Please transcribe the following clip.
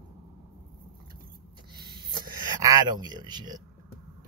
I don't give a shit.